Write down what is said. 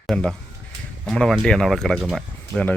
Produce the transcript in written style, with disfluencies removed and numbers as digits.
കണ്ടോ, നമ്മുടെ വണ്ടിയാണ് അവിടെ കിടക്കുന്നത്. ഇത് കണ്ടോ?